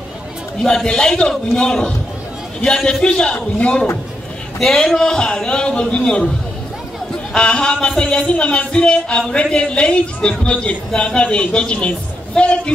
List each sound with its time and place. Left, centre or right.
0.6 s a man's voice: centre
4.6 s a man's voice: centre